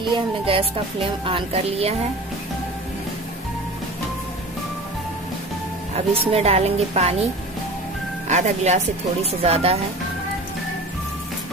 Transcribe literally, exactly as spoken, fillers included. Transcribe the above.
लिए हमने गैस का फ्लेम ऑन कर लिया है। अब इसमें डालेंगे पानी, आधा गिलास से थोड़ी सी ज़्यादा है।